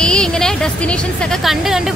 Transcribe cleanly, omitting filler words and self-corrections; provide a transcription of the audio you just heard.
ഇങ്ങനെ ഡെസ്റ്റിനേഷൻസ് ഒക്കെ കണ്ട് കണ്ട്.